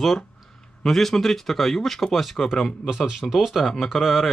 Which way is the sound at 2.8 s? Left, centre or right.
Centre.